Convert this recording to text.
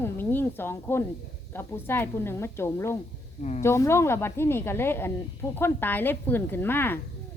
มียิ่งสองคนกับผู้ชายผู้หนึ่งมาโจมลง โจมลงแล้วบัดที่นี่ก็เลยอันผู้คนตายเลยฟื้นขึ้นมา